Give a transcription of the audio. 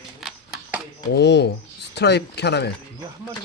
오, 스트라이프 캐러멜.